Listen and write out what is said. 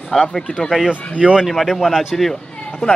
Alafu ikitoka hiyo jioni mademu wanaachiliwa. Hakuna.